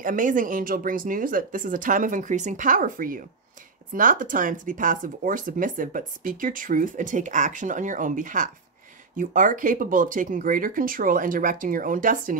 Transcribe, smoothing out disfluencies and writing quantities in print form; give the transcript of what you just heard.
Amazing angel brings news that this is a time of increasing power for you. It's not the time to be passive or submissive, but speak your truth and take action on your own behalf. You are capable of taking greater control and directing your own destiny.